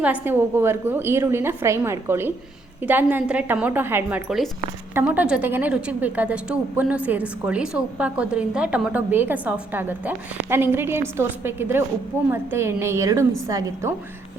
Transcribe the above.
ವಾಸನೆ ಹೋಗೋವರೆಗೂ ಈರುಳ್ಳಿನ ಫ್ರೈ ಮಾಡ್ಕೊಳ್ಳಿ. ಇದಾದ ನಂತರ ಟೊಮೊಟೊ ಆ್ಯಡ್ ಮಾಡ್ಕೊಳ್ಳಿ. ಟೊಮೊಟೊ ಜೊತೆಗೇ ರುಚಿಗೆ ಬೇಕಾದಷ್ಟು ಉಪ್ಪನ್ನು ಸೇರಿಸ್ಕೊಳ್ಳಿ. ಸೊ ಉಪ್ಪು ಹಾಕೋದ್ರಿಂದ ಟೊಮೊಟೊ ಬೇಗ ಸಾಫ್ಟ್ ಆಗುತ್ತೆ. ನಾನು ಇಂಗ್ರೀಡಿಯೆಂಟ್ಸ್ ತೋರಿಸ್ಬೇಕಿದ್ರೆ ಉಪ್ಪು ಮತ್ತು ಎಣ್ಣೆ ಎರಡು ಮಿಸ್ ಆಗಿತ್ತು.